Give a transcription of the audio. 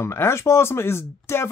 Ash Blossom is definitely